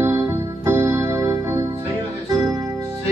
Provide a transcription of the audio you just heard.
Señor Jesús.